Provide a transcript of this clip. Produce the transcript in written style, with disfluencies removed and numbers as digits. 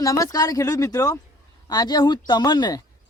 નમસ્કાર ખેડૂત મિત્રો, આજે હું તમને